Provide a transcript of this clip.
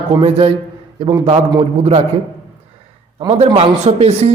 কমে যায় এবং দাঁত মজবুত রাখে। আমাদের মাংসপেশি।